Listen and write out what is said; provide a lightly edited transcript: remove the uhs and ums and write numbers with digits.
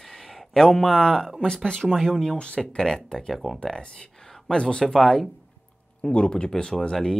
É uma espécie de uma reunião secreta que acontece. Mas você vai, um grupo de pessoas ali.